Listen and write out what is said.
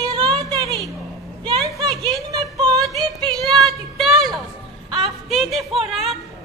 Χειρότεροι! Δεν θα γίνουμε πόντι πιλάτη, τέλος! Αυτή τη φορά.